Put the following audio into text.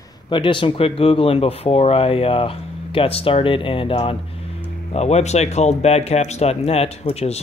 But I did some quick Googling before I got started, and on a website called badcaps.net, which is